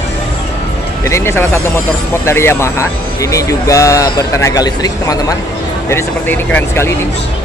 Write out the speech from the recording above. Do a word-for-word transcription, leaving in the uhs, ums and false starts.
Jadi ini salah satu motor sport dari Yamaha. Ini juga bertenaga listrik teman-teman. Jadi seperti ini, keren sekali ini.